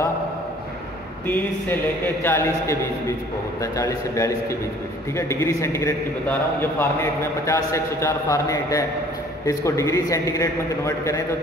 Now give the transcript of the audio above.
30 से लेके 40 के बीच बीच को होता है, 40 से 42 के बीच बीच, ठीक है। डिग्री सेंटीग्रेड की बता रहा हूँ, ये फ़ारेनहाइट में 50 से 104 फ़ारेनहाइट है, इसको डिग्री सेंटीग्रेड में कन्वर्ट करें तो।